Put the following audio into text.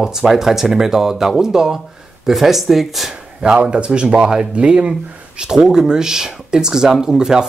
Noch 2-3 cm darunter befestigt. Ja, und dazwischen war halt Lehm, Strohgemisch, insgesamt ungefähr